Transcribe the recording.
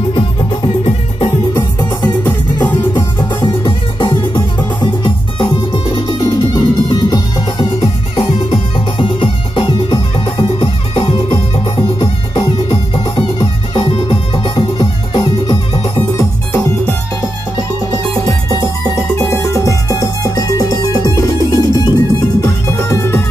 (no speech)